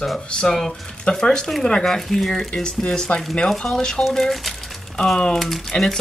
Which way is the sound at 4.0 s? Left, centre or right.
Centre.